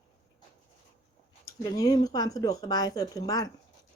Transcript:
เดี๋ยวนี้มีความสะดวกสบายเสิร์ฟถึงบ้าน